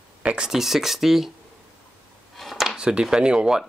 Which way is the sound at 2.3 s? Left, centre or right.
Centre.